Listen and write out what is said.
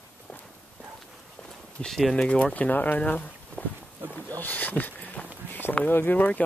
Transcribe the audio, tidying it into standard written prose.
You see a nigga working out right now? It's like, oh, good workout.